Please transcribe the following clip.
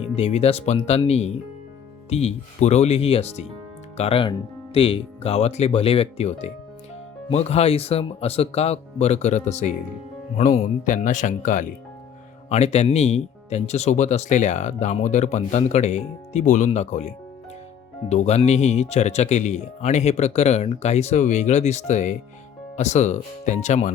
देवीदास पंतांनी ती पुरवलीही असती, कारण ते गावातले भले व्यक्ती होते. मग हा इसम असं का बरं करत असेल म्हणून त्यांना शंका आली आणि त्यांनी त्यांच्यासोबत असलेल्या दामोदर पंतांकडे ती बोलून दाखवली. दोघांनीही चर्चा केली आणि हे प्रकरण काहीसं वेगळं दिसतंय असं त्यांच्या मनात.